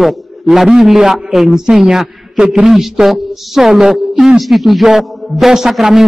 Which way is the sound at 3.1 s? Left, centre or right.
Centre.